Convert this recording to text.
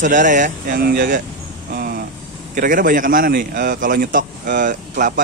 Saudara ya yang jaga. Kira-kira banyakan mana nih kalau nyetok kelapa?